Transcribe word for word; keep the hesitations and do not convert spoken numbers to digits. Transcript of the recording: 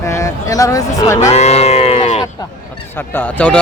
এনার হয়েছে ছয়টা, সাতটা। আচ্ছা, সাতটা। আচ্ছা, ওটা।